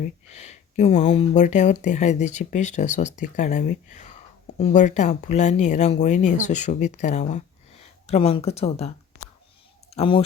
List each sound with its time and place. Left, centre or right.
0.0 s speech: left
9.9 s speech: left